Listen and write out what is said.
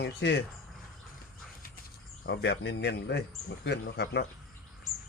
FC เอาแบบเน้นๆเลยเมื่อคืนเนาะครับเนาะ